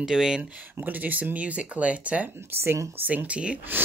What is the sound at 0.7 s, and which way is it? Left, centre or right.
Speech, right.